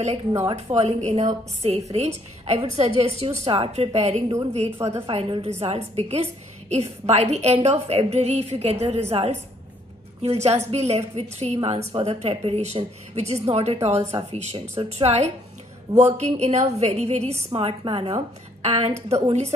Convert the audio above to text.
Like not falling in a safe range, I would suggest you start preparing. Don't wait for the final results, because if by the end of February, if you get the results, you'll just be left with 3 months for the preparation, which is not at all sufficient. So try working in a very, very smart manner. And the only